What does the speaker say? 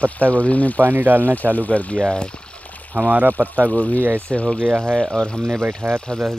पत्ता गोभी में पानी डालना चालू कर दिया है। हमारा पत्ता गोभी ऐसे हो गया है और हमने बैठाया था 10।